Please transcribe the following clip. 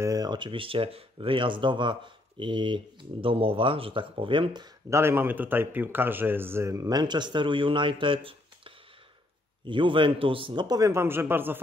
Oczywiście wyjazdowa i domowa, że tak powiem. Dalej mamy tutaj piłkarzy z Manchesteru United, Juventus. No powiem Wam, że bardzo